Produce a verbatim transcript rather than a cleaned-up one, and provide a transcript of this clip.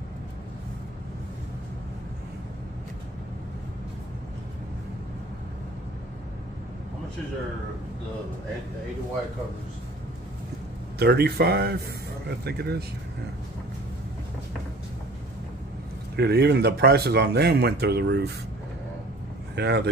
How much is your the A to Y covers? thirty-five, I think it is. Yeah. Dude, even the prices on them went through the roof. Yeah, they.